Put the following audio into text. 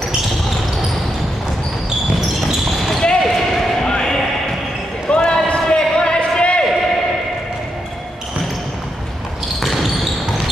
過來。